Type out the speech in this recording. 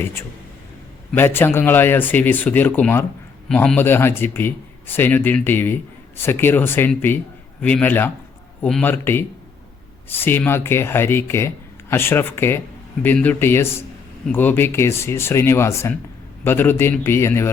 നിർവഹിച്ചു. ബാച്ചംഗങ്ങളായ CV Sudheer Kumar, Muhammad Haji P, Zainuddin TV, Zakir Hussain P, Vimala, Ummer T, Seema K, Hari K, Ashraf K, Bindu TS, Gopi KC, Sreenivasan, Badaruddin P എന്നിവർ.